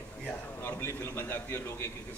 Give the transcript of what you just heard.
Normally film बन जाती है, लोग एक एक।